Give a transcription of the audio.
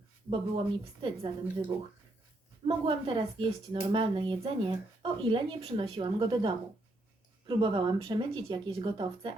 bo było mi wstyd za ten wybuch. Mogłam teraz jeść normalne jedzenie, o ile nie przynosiłam go do domu. Próbowałam przemycić jakieś gotowce.